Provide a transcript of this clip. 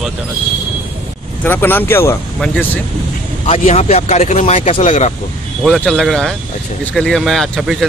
জানাচ্ছি। सर, आपका नाम क्या हुआ? मंजीत सिंह। आज यहाँ पे आप कार्यक्रम आए, कैसा लग रहा है आपको? बहुत अच्छा लग रहा है। अच्छा। इसके लिए मैं आज 26।